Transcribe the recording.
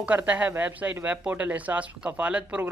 करता है website, web portal एहसास कफालत प्रोग्राम।